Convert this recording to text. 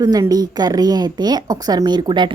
ఉందండి ఈ కర్రీ అయితే. ఒకసారి మీరు కూడా.